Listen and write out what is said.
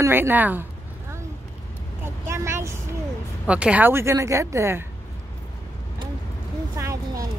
Right now? To get my shoes. Okay, how are we gonna get there? In 5 minutes.